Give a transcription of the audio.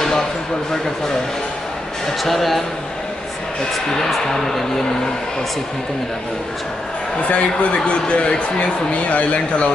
Last qualify कैसा रहा? अच्छा रहा, एक्सपीरियंस था मेरे लिए न्यू और सीखने को मिला बड़ा कुछ। He said it was a good experience for me. I learned a lot.